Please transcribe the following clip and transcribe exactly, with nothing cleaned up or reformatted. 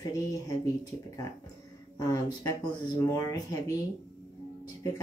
Pretty heavy to pick up. Um, Speckles is more heavy to pick up.